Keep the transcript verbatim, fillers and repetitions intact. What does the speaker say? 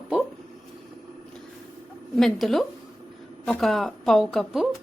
మెంతులు ఒక పావు కప్పు.